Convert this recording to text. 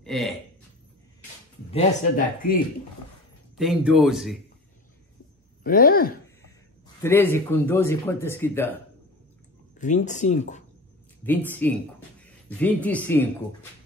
É. Dessa daqui tem 12. É? 13 com 12, quantas que dá? 25. 25. 25.